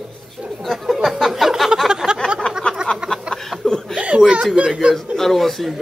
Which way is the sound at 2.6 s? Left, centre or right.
Left.